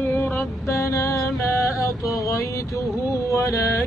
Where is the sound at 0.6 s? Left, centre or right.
Left.